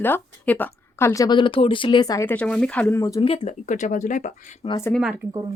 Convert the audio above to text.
हे पहा, खालच्या बाजूला थोडीशी लेस आहे, त्याच्यामुळे मी खालून मोजून घेतलं. इकडच्या बाजूला हे पहा, मग असं मी मार्किंग करून.